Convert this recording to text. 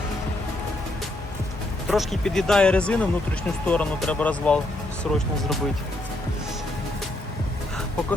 Трошки під'їдає резину внутрішню сторону, треба розвал срочно зробити. Поки.